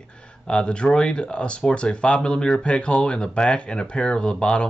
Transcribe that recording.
The Droid sports a 5mm peg hole in the back and a pair of the bottom